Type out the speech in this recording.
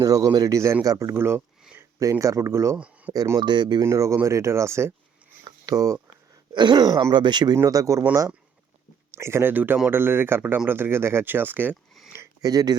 রকমের design কার্পেটগুলো, plane কার্পেটগুলো, এর মধ্যে বিভিন্ন রকমের রেটের আছে। তো আমরা বেশি ভিন্নতা করব না। এখানে দুটা মডেলের কার্পেট আপনাদেরকে দেখাচ্ছি আজকে। এই যে।